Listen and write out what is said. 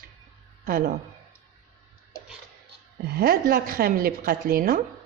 Alors هاد la crème اللي بقات لينا.